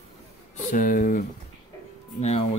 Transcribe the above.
So now